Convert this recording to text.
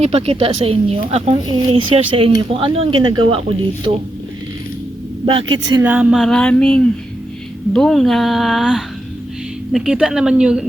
Ipakita sa inyo, akong i-share sa inyo kung ano ang ginagawa ko dito. Bakit sila maraming bunga. Nakita naman.